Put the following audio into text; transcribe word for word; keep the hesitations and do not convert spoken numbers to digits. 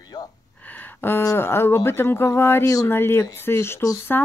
Э, об этом говорил на лекции, что сам.